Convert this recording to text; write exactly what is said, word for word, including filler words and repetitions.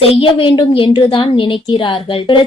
செய்ய வேண்டும் என்றுதான் நினைக்கிறார்கள்.